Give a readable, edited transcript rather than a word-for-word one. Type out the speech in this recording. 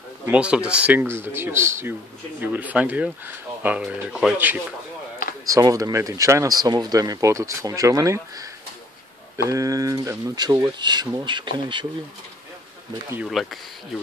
Most of the things that you will find here are quite cheap. Some of them made in China, some of them imported from Germany. And I'm not sure what more can I show you. Maybe you will.